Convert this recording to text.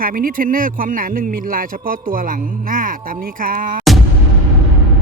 ขามินิเทรนเนอร์ความหนา 1 มิลลายเฉพาะตัวหลังหน้าตามนี้ครับ